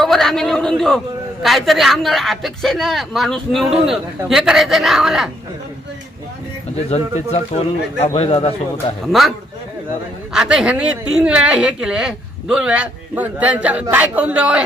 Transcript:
बरोबर आम्ही निवडून देऊ. काहीतरी आम्हाला अपेक्षेनं माणूस निवडून हे करायचं ना आम्हाला. म्हणजे जनतेचा कौल अभयदादा सोबत आहे. मग आता ह्यांनी तीन वेळा हे केले, दोन वेळा, मग त्यांच्या काय करून द्यावं?